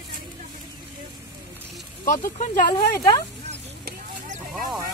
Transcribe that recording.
কতক্ষণ জাল হয় এটা?